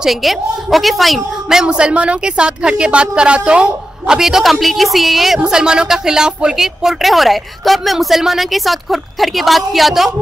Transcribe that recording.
सोचेंगे okay fine, मैं मुसलमानों के साथ खड़ के बात करा तो अब ये तो कम्प्लीटली सीएए मुसलमानों का खिलाफ बोल के पोर्ट्रे हो रहा है, तो अब मैं मुसलमानों के साथ खड़ के बात किया तो।